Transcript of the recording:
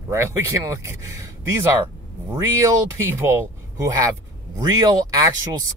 Right? Like, you know, like, these are real people who have real actual